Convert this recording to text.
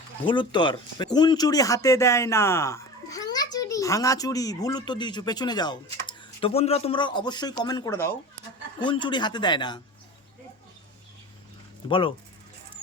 ভুল উত্তর। কোন চুড়ি হাতে দেয় না? ভাঙা চুড়ি। ভাঙা চুড়ি, ভুল উত্তর দিয়েছো, পেছনে যাও। তো বন্ধুরা, তোমরা অবশ্যই কমেন্ট করে দাও কোন চুড়ি হাতে দেয় না, বলো।